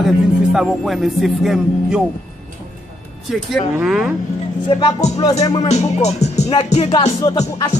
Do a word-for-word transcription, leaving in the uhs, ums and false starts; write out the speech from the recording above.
Vin freestyle wè men se frè m, yo. Tcheke. Se pa konplo, se mwen menm pou kò m. Nèg ki gason tankou.